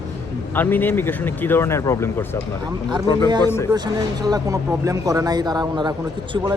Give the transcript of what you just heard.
Armenia ইমিগ্রেশনে কি ধরনের প্রবলেম করছে আপনার? আর্মেনিয়া ইমিগ্রেশনে ইনশাল্লাহ কোনো প্রবলেম করে নাই তারা, ওনারা কোনো কিচ্ছু বলে।